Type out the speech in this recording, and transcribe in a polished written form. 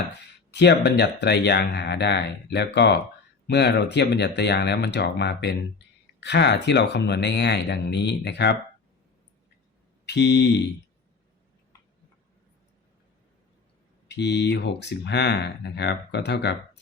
เทียบบัญญัติไตรยางหาได้ แล้วก็เมื่อเราเทียบบัญญัติไตรยางแล้วมันจะออกมาเป็น ค่าที่เราคำนวณได้ง่ายดังนี้นะครับ P 65 นะครับ ก็เท่ากับ